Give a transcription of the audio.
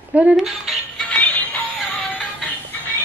เร็วเร็วเร็ว